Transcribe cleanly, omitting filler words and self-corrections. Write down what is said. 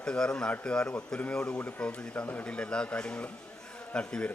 നാട്ടുകാരും ഒത്തൊരുമയോടുകൂടി പ്രവർത്തിച്ചിട്ടാണ് വീട്ടിലെ എല്ലാ കാര്യങ്ങളും നടത്തി വരുന്നത്.